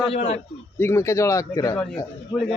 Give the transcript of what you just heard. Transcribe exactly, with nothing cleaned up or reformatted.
ಈಗ ಮೆಕ್ಕೆಜೋಳ ಹಾಕ್ತೀರಾ?